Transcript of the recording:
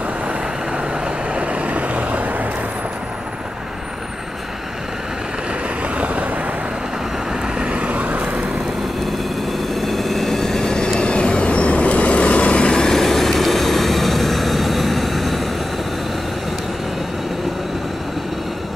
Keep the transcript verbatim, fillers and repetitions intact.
(no speech)